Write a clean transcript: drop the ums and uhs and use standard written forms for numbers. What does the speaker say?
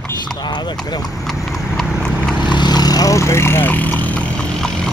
استاد اکرم۔ آؤ بیٹھا جی۔